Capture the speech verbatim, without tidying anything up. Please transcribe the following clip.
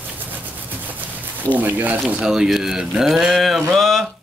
Oh my god, this one's hella good. Damn, bruh.